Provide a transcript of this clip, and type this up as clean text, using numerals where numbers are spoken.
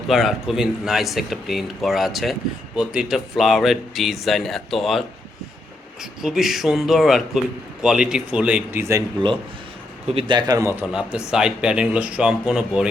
আর খুবই নাইস একটা প্রিন্ট করা আছে। প্রতিটা ফ্লাওয়ারের ডিজাইন এত খুবই সুন্দর আর খুবই কোয়ালিটিফুল। এই ডিজাইনগুলো খুবই দেখার মতন। আপনার সাইড প্যাটার্নগুলো সম্পূর্ণ বোরিং।